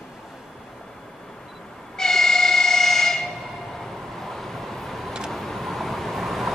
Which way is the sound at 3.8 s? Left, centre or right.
Centre.